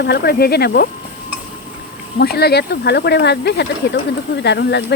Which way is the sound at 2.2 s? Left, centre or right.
Left.